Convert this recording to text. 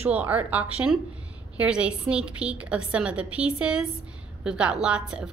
Art auction. Here's a sneak peek of some of the pieces. We've got lots of